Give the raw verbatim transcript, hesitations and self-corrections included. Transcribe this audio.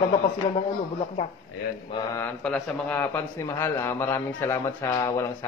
Ganda pa sila ng ano, bulaklak. Ayan, ma- ano pala sa mga fans ni Mahal, ah, maraming salamat sa walang